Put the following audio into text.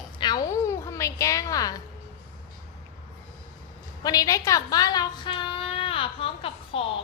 เอ้าทำไมแกล้งล่ะ วันนี้ได้กลับบ้านแล้วค่ะ พร้อมกับของ